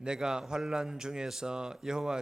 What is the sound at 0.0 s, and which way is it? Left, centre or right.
A man's voice, centre.